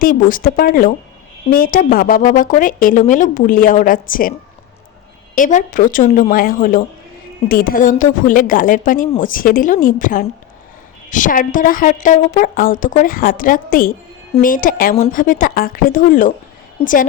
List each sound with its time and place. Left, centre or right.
0.0 s speech: left